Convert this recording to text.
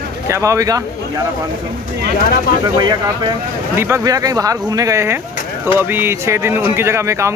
क्या भाव बिका? 11,500। दीपक भैया कहाँ पे है? दीपक भैया कहीं बाहर घूमने गए हैं, तो अभी 6 दिन उनकी जगह मैं काम।